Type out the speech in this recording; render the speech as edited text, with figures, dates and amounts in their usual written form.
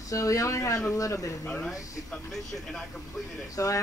So we only have a little bit of these. It's a mission and I completed it. So I